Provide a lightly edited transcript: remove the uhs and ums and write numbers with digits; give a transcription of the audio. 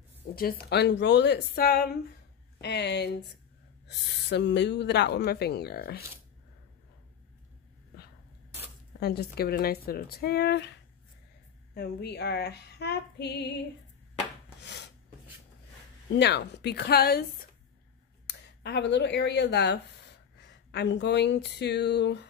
Just unroll it some and smooth it out with my finger. And just give it a nice little tear. And we are happy. Now, because I have a little area left, I'm going to